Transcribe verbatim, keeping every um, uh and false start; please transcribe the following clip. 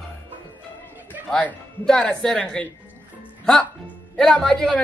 Ay, ntara seren xi. Ha, ela ma ji.